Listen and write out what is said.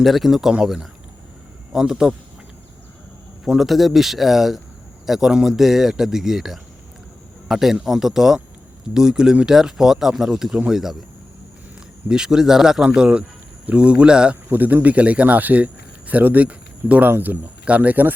কিন্তু কম হবে না, অন্তত 15 থেকে 20 একরের মধ্যে একটা দিঘি এটা। হাঁটেন অন্তত 2 কিলোমিটার পথ আপনার অতিক্রম হয়ে যাবে। বিশেষ করে যারা আক্রান্ত রোগীগুলা প্রতিদিন বিকেলে এখানে আসে সেরোদিক দৌড়ানোর জন্য, কারণ এখানে।